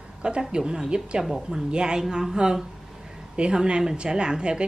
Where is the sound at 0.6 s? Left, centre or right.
Centre.